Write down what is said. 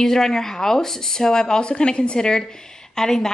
Use it around your house. So I've also kind of considered adding that.